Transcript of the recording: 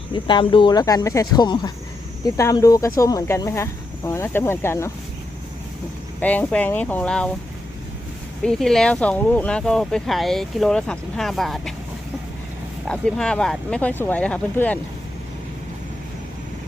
ติดตามดูแล้วกันไม่ใช่ชมค่ะ ติดตามดูกระส้มเหมือนกันไหมคะอ๋อน่าจะเหมือนกันเนาะ แปลงนี้ของเรา ปีที่แล้วสองลูกนะ ก็ไปขายกิโลละ35 บาท 35 บาท ไม่ค่อยสวยเลยค่ะเพื่อนๆ